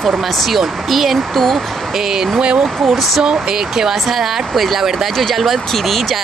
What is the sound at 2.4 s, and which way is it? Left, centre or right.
Speech, right.